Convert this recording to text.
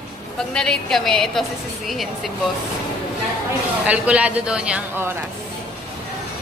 Pag na-late kami, ito sisisihin si boss. Kalkulado daw niya ang oras.